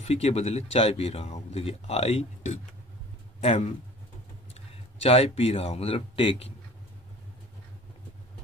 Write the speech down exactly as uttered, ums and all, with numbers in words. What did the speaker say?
के बदले चाय पी रहा हूँ। देखिए I am चाय पी रहा हूँ मतलब टेकिंग।